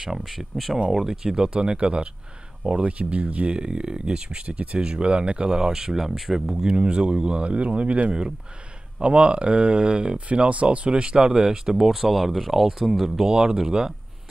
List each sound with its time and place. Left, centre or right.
0.0 s speech: centre
6.7 s speech: right; by 13.2 s centre
13.2 s speech: centre